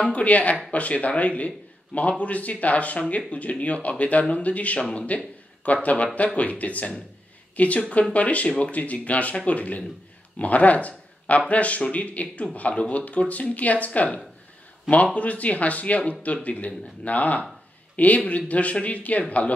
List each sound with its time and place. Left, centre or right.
0.0 s a man's voice: left